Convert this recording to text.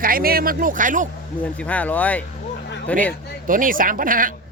ขายแม่มักลูกขายลูก 10,500ตัวนี้ ตัวนี้3,500